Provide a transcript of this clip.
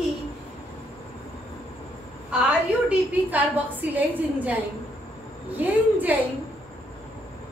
RUDP carboxylase enzyme, ये enzyme.